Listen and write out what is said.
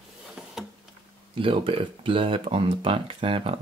A little bit of blurb on the back there about